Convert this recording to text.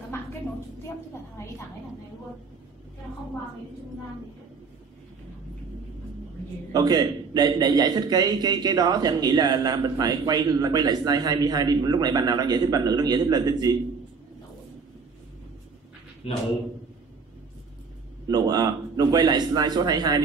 Các bạn kết nối trực tiếp, tức là thằng này đi thẳng đến thằng này luôn, chứ nó không qua cái trung gian gì hết. Ok, để giải thích cái đó thì anh nghĩ là mình phải quay lại slide 22 đi. Lúc này bạn nào đang giải thích, bạn nữ đang giải thích là tên gì? Nụ. Nụ à, Nụ quay lại slide số 22.